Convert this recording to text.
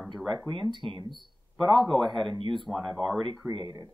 Directly in Teams, but I'll go ahead and use one I've already created.